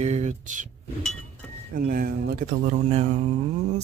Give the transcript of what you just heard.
Cute. And then look at the little gnomes.